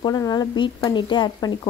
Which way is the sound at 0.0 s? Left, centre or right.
Centre.